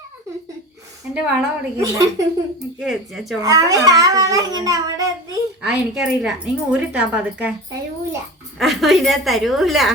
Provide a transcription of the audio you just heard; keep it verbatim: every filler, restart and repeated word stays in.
എന്റെ വള പൊടിക്കുന്നേ എനിക്ക് ച- ചുമപ്പ്. ആ വള എങ്ങനെ അവിടെ എത്തി? ആ, എനിക്കറിയില്ല. നിങ്ങ ഊരിത്താ പതുക്കെ. തരൂല. പിന്നെ തരൂല.